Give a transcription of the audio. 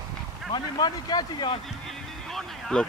Money, money, catch yaar. Look.